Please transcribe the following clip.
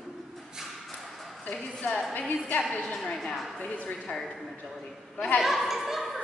So but he's got vision right now, but he's retired from agility. Go ahead. Is that for